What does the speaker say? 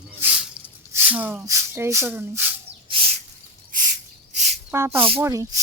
হ্যাঁ, এই করনি পাতাও পড়ি।